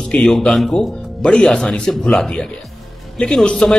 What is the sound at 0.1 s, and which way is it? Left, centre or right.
Speech, left.